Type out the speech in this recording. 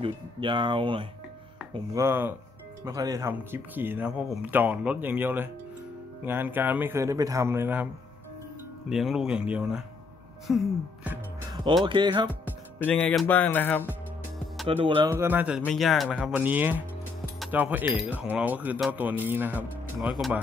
หยุดยาวหน่อย ผมก็ไม่ค่อยได้ทำคลิปขี่นะเพราะผมจอดรถอย่างเดียวเลย งานการไม่เคยได้ไปทำเลยนะครับ เลี้ยงลูกอย่างเดียวนะ โอเคครับเป็นยังไงกันบ้างนะครับ ก็ดูแล้วก็น่าจะไม่ยากนะครับวันนี้ เจ้าพระเอกของเราก็คือเจ้าตัวนี้นะครับ100 กว่าบาท